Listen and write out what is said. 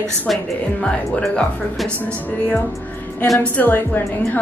Explained it in my what I got for Christmas video, and I'm still like learning how